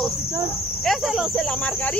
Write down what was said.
Es de los de la Margarita.